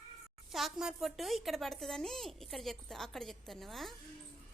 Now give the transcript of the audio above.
చాక్మార్ పొట్టు ఇక్కడ పడుతుందని ఇక్కడ చెక్కుతా, అక్కడ చెక్కుతున్నావా?